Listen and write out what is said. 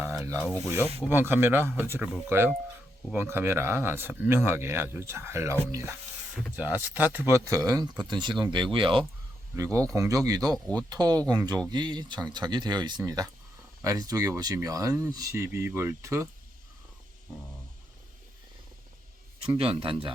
잘 나오고요. 후방 카메라 화질을 볼까요? 후방 카메라 선명하게 아주 잘 나옵니다. 자, 스타트 버튼 시동되고요. 그리고 공조기도 오토 공조기 장착이 되어 있습니다. 아래쪽에 보시면 12V 충전 단자.